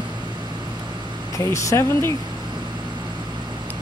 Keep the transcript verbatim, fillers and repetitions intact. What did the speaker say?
K seventy.